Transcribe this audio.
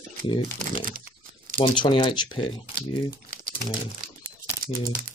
You, me. 120 HP. You, me, you.